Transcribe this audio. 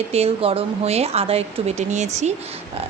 তেল গরম হয়ে আদা একটু বেটে নিয়েছি।